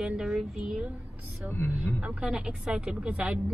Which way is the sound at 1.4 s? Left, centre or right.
Left.